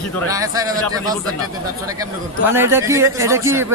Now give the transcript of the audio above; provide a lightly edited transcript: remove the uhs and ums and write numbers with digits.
রাহে 4000 টাকা, 5000 টাকা ব্যবসাটা কেমনে করবো? মানে এটা কি?